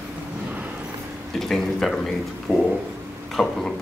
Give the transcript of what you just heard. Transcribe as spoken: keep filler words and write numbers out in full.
The things that are made to pull, couple of.